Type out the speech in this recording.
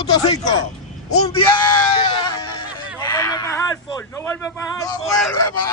5, un 10. No vuelve para Hartford, no vuelve para Hartford. No vuelve para.